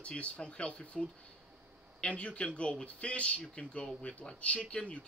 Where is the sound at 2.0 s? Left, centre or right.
Centre.